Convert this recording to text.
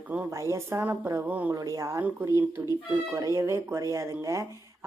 வயசான பிறகும் உங்களுடைய ஆண்குறியின் துடிப்பு குறையவே குறையாதுங்க.